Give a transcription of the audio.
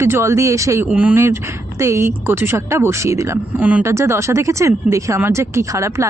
জল দিয়ে সেই উনুনেরতেই কচু শাকটা বসিয়ে দিলাম। উনুনটার যা দশা দেখেছেন, দেখে আমার যে কী খারাপ।